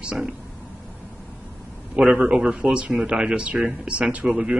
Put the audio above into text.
Whatever overflows from the digester is sent to a lagoon.